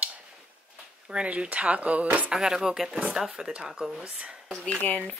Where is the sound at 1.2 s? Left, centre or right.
Right.